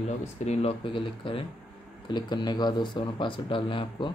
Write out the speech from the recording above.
Screen lock पे click करें। Click करने के बाद दोस्तों अपना पासवर्ड डालना है आपको।